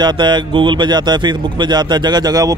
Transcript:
जाता है, गूगल पे जाता है, फेसबुक पे जाता है, जगह जगह वो।